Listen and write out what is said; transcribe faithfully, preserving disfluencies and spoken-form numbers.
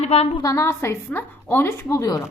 Ben buradan A sayısını on üç buluyorum.